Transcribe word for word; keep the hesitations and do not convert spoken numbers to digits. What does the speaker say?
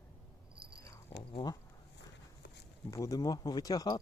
О, будемо витягати.